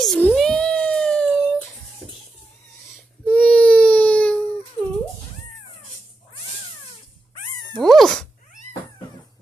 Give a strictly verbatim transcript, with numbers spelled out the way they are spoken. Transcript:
Moo. Moo. Woof.